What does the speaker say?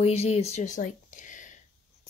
Easy, it's just like.